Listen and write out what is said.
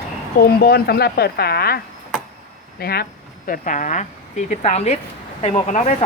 ปุ่มบนสำหรับเปิดฝา นะครับ เปิดฝา 43 ลิตร ใส่หมวกกันน็อกได้